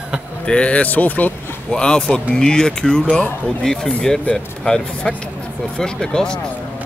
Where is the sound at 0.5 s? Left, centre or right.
Centre.